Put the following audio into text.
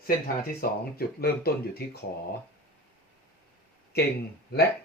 เส้นทางที่ 2 จุดเริ่มต้นอยู่ที่ขอ เก่งและ